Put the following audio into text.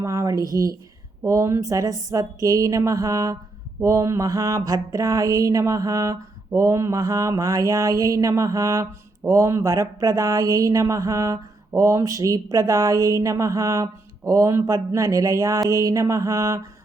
నామావళిః. ఓం సరస్వత్యై నమః. ఓం మహాభద్రాయై నమః. ఓం మహామాయాయై నమః. ఓం వరప్రదాయై నమః. ఓం శ్రీప్రదాయై నమః. ఓం పద్మనిలయాయై నమః.